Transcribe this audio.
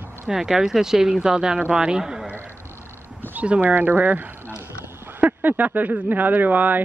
Yeah, Gabby's got shavings all down her body. She doesn't wear underwear. Neither do I.